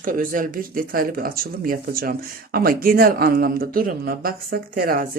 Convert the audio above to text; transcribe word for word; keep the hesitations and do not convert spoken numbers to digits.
Özel bir detaylı bir açılım yapacağım. Ama genel anlamda durumuna baksak terazi.